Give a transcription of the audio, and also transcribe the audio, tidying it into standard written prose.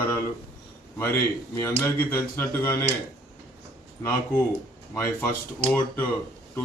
మరి మీ అందరికీ తెలిసినట్టుగానే నాకు my first vote.